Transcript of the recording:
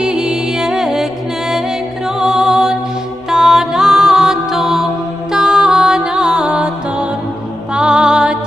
Εκ νεκρών, θανάτω θάνατον.